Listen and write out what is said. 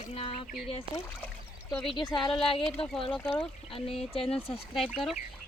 ના પી રહ્યા છે. તો વિડીયો સારો લાગે તો ફોલો કરો અને ચેનલ સબસ્ક્રાઈબ કરો.